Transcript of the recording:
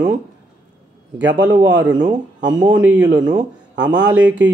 గెబలువారును అమ్మోనీయులను అమాలేకీయులను.